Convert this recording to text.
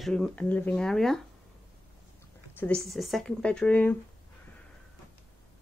Bedroom and living area. So this is the second bedroom.